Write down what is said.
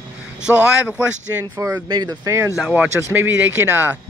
So I have a question for maybe the fans that watch us. Maybe they can.